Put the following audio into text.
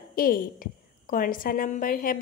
8। कौन सा नंबर है?